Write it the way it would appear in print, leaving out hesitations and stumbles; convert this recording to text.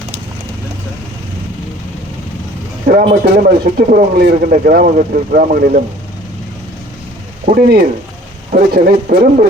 கிராமத்திலும் அது சுற்றுப்புறங்களில் இருக்கின்ற கிராமங்களிலும் குடிநீர் பிரச்சனை பெரும்.